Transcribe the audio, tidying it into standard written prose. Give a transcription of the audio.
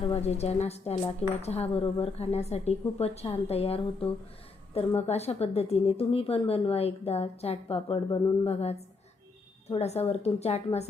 वाजेच्या नाश्त्याला किंवा चहाबरोबर खाण्यासाठी खूपच छान तयार होतो. तर मग अशा पद्धतीने तुम्ही पण बनवा एकदा चाट पापड बनवून बघाच. थोडासा वरतून चाट मसाला.